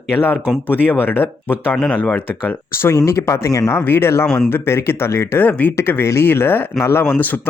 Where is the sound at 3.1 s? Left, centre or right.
Left.